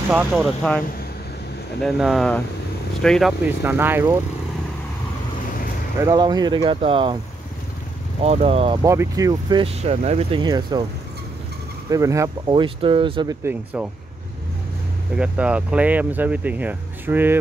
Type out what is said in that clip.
Shot all the time. And then straight up is Nanae Road. Right along here they got all the barbecue fish and everything here. So they even have oysters, everything. So they got clams, everything here, shrimp.